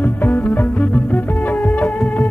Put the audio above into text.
(no speech)